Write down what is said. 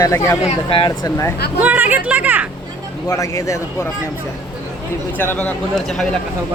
याला घ्या म्हणलं, काय अडचण नाही. घोडा घेतला का? गोडा घ्यायचा पोरात आमच्या. ती बिचारा बघा कूलरच्या हवेला कसा.